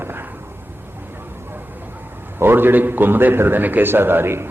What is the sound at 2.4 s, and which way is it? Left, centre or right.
A man's voice, right.